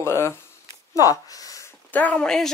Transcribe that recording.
Nou, daar allemaal in.